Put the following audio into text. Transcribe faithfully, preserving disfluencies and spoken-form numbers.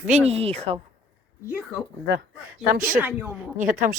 Він їхав. Їхав. Да. Там ши- І ти на ньому. Ні, там.